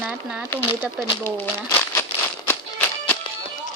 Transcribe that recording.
นัทนะ ตรงนี้จะเป็นโบนะ